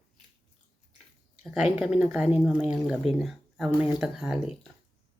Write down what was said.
Kakain kami ng kanin mamayang gabi na. Ah, mamayang tanghali.